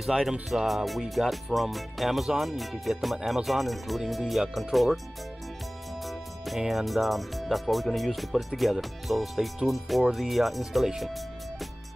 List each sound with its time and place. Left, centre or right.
0.1 s speech: centre
0.7 s speech: centre
6.0 s music: centre
6.7 s speech: centre